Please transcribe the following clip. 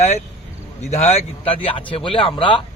বিধায়ক ইত্যাদি আছে বলে আমরা।